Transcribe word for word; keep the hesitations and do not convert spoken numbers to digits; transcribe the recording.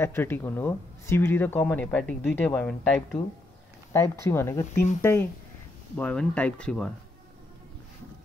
Atretic हुनु हो। CBD र कमन hepatic दुइटै भयो भने type two, type three भनेको तिनटै भयो भने टाइप थ्री भयो।